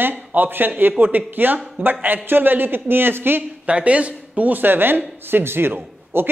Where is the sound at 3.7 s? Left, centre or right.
Right.